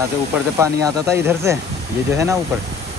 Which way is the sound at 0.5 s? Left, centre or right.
Centre.